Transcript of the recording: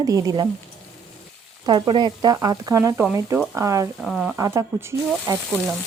দিয়ে দিলাম। তারপরে একটা আধখানা টমেটো আর আদা কুচিও অ্যাড করলাম।